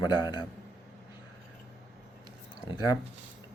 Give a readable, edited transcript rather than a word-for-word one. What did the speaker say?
มดานะครับ ขอบคุณครับ